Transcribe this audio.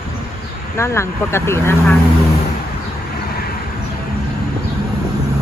ด้านหลังปกตินะคะ